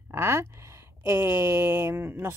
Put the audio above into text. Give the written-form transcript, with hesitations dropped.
¿Ah?